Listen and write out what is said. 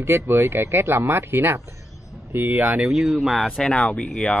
Kết với cái két làm mát khí nạp thì nếu như mà xe nào bị